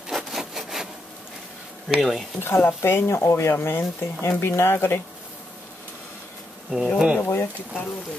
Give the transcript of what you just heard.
Really? Jalapeño, obviamente, en vinagre. Yo le voy a quitar lo de.